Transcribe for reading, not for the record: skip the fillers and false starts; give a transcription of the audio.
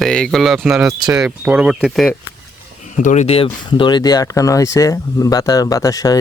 তো এইগুলো আপনার হচ্ছে পরবর্তীতে দড়ি দিয়ে আটকানো হয়েছে, বাতাস।